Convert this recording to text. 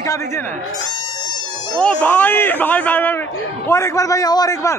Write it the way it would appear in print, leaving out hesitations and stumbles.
दिखा दीजिए ना। ओ भाई भाई भाई भाई, और एक बार भैया, और एक बार।